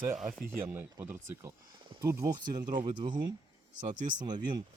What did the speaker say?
Це офігенний квадроцикл. Тут двохциліндровий двигун, соответственно, він.